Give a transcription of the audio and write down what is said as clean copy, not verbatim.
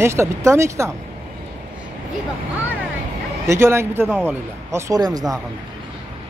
Nechta? Bittami, ikkitami? Ikkovlang bittadan olib olinglar. Hozir so'raymiz narxini.